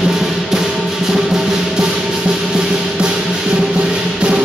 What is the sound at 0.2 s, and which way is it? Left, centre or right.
Music, centre.